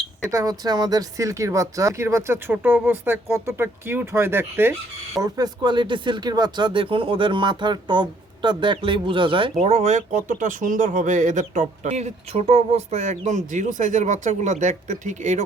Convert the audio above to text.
এটা হচ্ছে আমাদের সিল্কির বাচ্চা। সিল্কির বাচ্চা ছোট অবস্থায় কতটা কিউট হয় দেখতে। অলফেস কোয়ালিটি সিল্কির বাচ্চা, দেখুন ওদের মাথার টপটা দেখলেই বোঝা যায় বড় হয়ে কতটা সুন্দর হবে এদের টপটা। ছোট অবস্থায় একদম জিরো সাইজের বাচ্চাগুলো দেখতে ঠিক এইরকম।